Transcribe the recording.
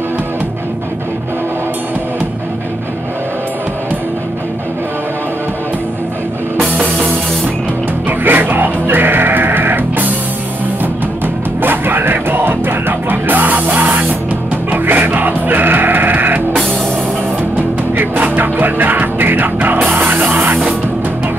Maghimagsik! Huwag kalimutan ang paglaban! Maghimagsik! Ipagtanggol natin ang tahanan!